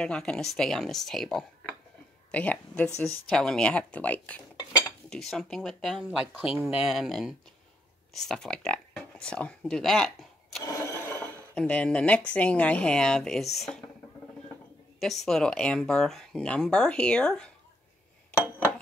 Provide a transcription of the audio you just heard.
They're not going to stay on this table. This is telling me I have to like do something with them, like clean them and stuff like that. So do that. And then the next thing I have is this little amber number here.